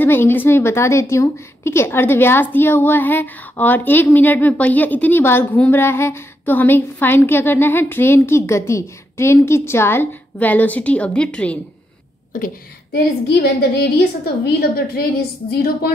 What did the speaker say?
मैं इंग्लिश में भी बता देती हूँ, ठीक है। अर्धव्यास दिया हुआ है और 1 मिनट में पहिया इतनी बार घूम रहा है, तो हमें फाइंड क्या करना है, ट्रेन की गति, ट्रेन की चाल, velocity of the train. Okay, there is given the radius of the wheel of the train is 0.